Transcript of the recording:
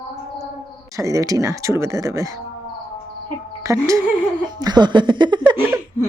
সাজিয়ে দেবে টিনা, চুল বেঁধে দেবে। হাট।